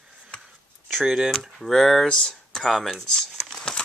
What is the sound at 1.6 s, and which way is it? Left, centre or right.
Speech, centre.